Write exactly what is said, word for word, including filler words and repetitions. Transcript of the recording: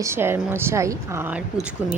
Sir মশাই আর পুচকু।